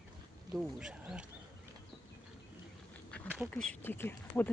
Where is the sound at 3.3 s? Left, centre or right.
Centre.